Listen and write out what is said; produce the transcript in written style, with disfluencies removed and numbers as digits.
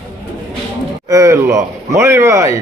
এলো মনির ভাই।